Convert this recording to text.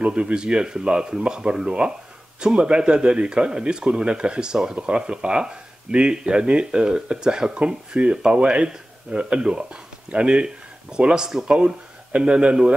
L'audiovisuel في المخبر اللغة، ثم بعد ذلك يعني تكون هناك حصة واحدة أخرى في القاعة يعني التحكم في قواعد اللغة. يعني بخلاصة القول أننا.